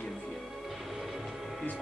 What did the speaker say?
Ciencia.